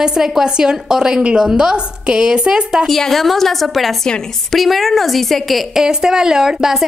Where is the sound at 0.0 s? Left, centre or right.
Centre.